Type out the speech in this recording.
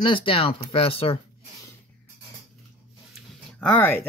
Us down, Professor. Alright,